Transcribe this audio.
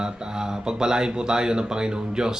At pagpalain po tayo ng Panginoong Diyos.